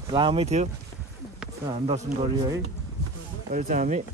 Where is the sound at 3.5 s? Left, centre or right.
Right.